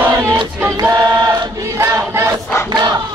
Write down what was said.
يتكلم إلا احنا سكتنا.